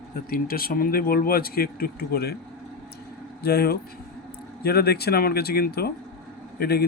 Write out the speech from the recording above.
তা তিনটের সম্বন্ধেই বলবো আজকে একটু একটু করে। যাই হোক, যেটা দেখছেন আমার কাছে কিন্তু এটা।